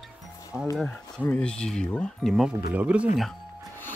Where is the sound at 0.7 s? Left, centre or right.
Centre.